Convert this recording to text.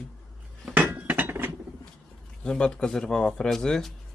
Zębatka zerwała frezy.